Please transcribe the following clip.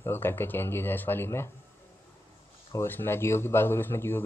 और क्या क्या चेंजेस है इस वाली में। और इसमें जियो की बात करूँ, इसमें जियो।